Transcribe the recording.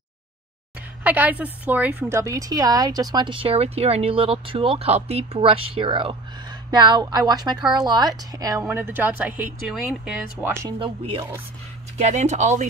Hi guys, this is Lori from WTI. Just want to share with you our new little tool called the Brushhero. Now, I wash my car a lot, and one of the jobs I hate doing is washing the wheels. To get into all these